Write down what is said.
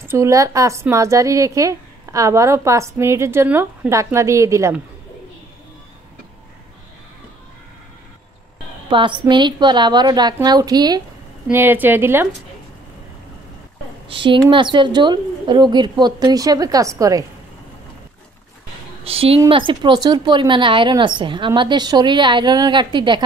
চুলার আঁচ মাঝারি রেখে আবারও 5 মিনিটের জন্য ঢাকনা দিয়ে দিলাম। 5 মিনিট পর আবারও ঢাকনা উঠিয়ে নেড়ে চেড়ে দিলাম। শিং মাছের ঝোল রোগীর পথ্য হিসেবে কাজ করে। শিং মাছে প্রচুর পরিমাণে আয়রন আছে। আমাদের শরীরে আয়রনের ঘাটতি দেখা